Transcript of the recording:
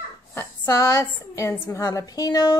Hot sauce and some jalapenos.